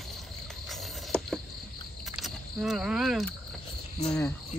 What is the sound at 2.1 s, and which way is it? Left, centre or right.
Cricket, centre.